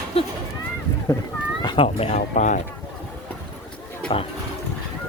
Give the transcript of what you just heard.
อ้าว ไม่เอา ไป ไป